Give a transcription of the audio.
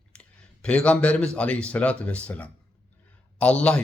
Peygamberimiz Aleyhisselatü Vesselam Allah.